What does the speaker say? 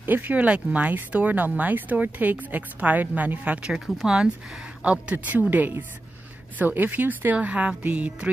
If you're like my store, now my store takes expired manufacturer coupons up to 2 days. So if you still have the